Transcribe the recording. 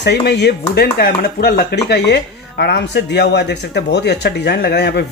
सही में ये वुडन का है, मैंने पूरा लकड़ी का ये आराम से दिया हुआ है, देख सकते हैं बहुत ही अच्छा डिजाइन लग रहा है यहाँ पे।